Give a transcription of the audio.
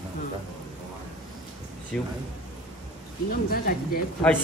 收。伊拢毋知家己。爱。